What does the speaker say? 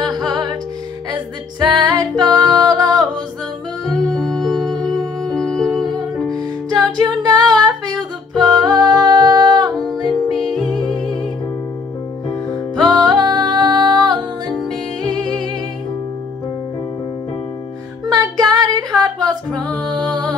Heart as the tide follows the moon. Don't you know I feel the pull in me, pull in me. My guided heart was crawling.